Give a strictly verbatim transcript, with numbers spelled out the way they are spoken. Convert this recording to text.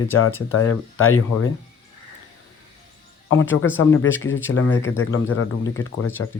যা আছে তাই তাই হবে। আমার চোখের সামনে বেশ কিছু ছেলে মেয়েকে দেখলাম যারা ডুপ্লিকেট করে চাকরি।